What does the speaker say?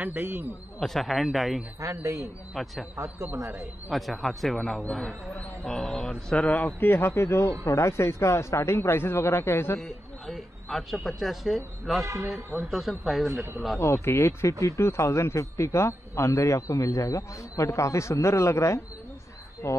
Hand dyeing. अच्छा, hand dying है। Hand dyeing. अच्छा, हाथ को बना रहा है। अच्छा, हाथ से बना हुआ है। और सर आपके यहाँ पे जो प्रोडक्ट्स है इसका स्टार्टिंग प्राइसेस वगैरह क्या है सर? 850 से लास्ट में 1500 का last. Okay, 850 to 1050 का अंदर ही आपको मिल जाएगा। बट काफ़ी सुंदर लग रहा है। और